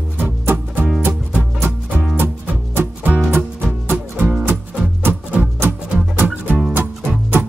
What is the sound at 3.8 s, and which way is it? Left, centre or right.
Music, right.